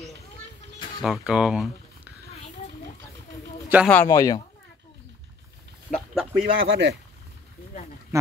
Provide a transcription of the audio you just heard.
ដល់កហ្មងចាស់បានមកយ៉ាង ដាក់ពីរបានហ្វាត់នេះ។